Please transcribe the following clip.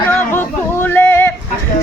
মানব কুলে।